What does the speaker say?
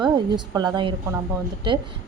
யூஸ்ஃபுல்லாக தான் இருக்கும். நம்ம வந்துட்டு.